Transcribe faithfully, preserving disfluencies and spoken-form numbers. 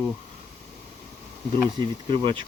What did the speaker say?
Друзі, відкривачку.